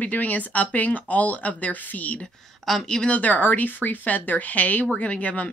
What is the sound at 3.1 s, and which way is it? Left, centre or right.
Speech, left.